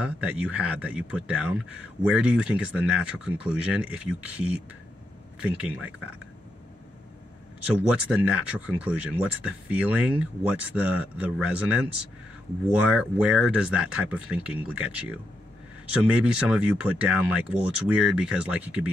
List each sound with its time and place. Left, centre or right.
0.0 s speech: centre
7.9 s speech: centre
12.9 s speech: centre